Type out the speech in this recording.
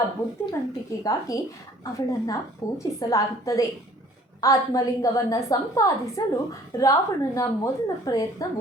ಬುದ್ಧಿವಂತಿಕೆಗಾಗಿ ಅವಳನ್ನು ಪೂಜಿಸಲಾಗುತ್ತದೆ. ಆತ್ಮಲಿಂಗವನ್ನು ಸಂಪಾದಿಸಲು ರಾವಣನ ಮೊದಲ ಪ್ರಯತ್ನವು.